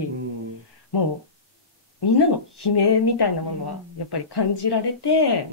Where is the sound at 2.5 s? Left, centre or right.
Left.